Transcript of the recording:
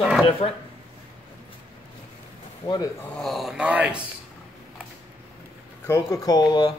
Something different. What is, oh, nice. Coca-Cola.